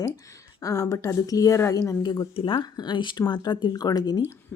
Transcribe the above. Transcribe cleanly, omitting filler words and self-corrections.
But ಅದು ಕ್ಲಿಯರಾಗಿ ನನಗೆ ಗೊತ್ತಿಲ್ಲ, ಇಷ್ಟು ಮಾತ್ರ ತಿಳ್ಕೊಂಡಿದ್ದೀನಿ.